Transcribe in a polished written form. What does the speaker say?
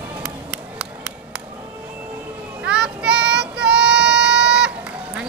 楽天。何？